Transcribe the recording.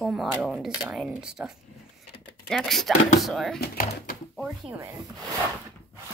Full model and design and stuff. Next dinosaur or human.